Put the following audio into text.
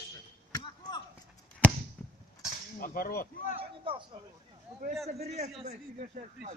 Отворот.